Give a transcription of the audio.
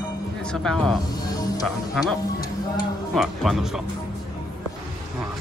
It's about £100 up. Well, buy another slot. Right.